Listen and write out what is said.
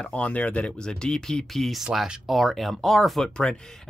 On there that it was a DPP slash RMR footprint.